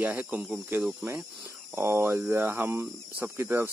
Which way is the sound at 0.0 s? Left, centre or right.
Right.